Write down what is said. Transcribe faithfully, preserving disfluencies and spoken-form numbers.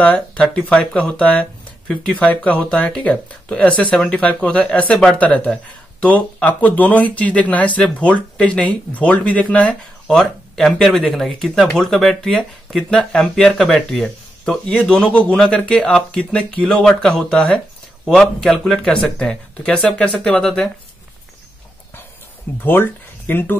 है, thirty five का होता है, फिफ्टी फाइव का होता है, ठीक है। तो ऐसे सेवेंटी फाइव का होता है, ऐसे बढ़ता रहता है। तो आपको दोनों ही चीज देखना है, सिर्फ वोल्टेज नहीं, वोल्ट भी देखना है और एम्पियर भी देखना है कि कितना वोल्ट का बैटरी है, कितना एम्पियर का बैटरी है। तो ये दोनों को गुना करके आप कितने किलोवाट का होता है वो आप कैलकुलेट कर सकते हैं। तो कैसे आप कर सकते हैं बताते हैं। Volt into